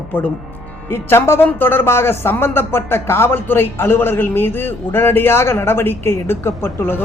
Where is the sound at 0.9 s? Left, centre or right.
Left.